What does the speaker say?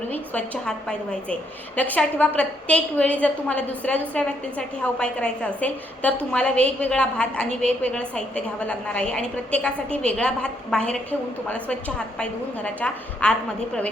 स्वच्छ हातपाय धुवायचे. लक्षात ठेवा, प्रत्येक वेळी जर तुम्हाला दुसऱ्या दुसऱ्या व्यक्तींसाठी हा उपाय करायचा असेल तर तुम्हाला वेगवेगळा भात आणि वेगवेगळं साहित्य घ्यावं लागणार आहे आणि प्रत्येकासाठी वेगळा भात बाहेर ठेवून तुम्हाला स्वच्छ हातपाय धुवून घराच्या आतमध्ये प्रवेश.